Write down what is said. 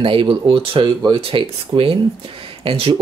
Enable auto rotate screen, and you